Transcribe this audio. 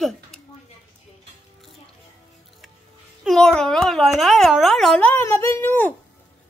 Oh là là là là là là là là, ma belle nous.